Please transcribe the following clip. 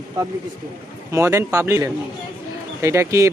Public school. Modern public. এটা কি?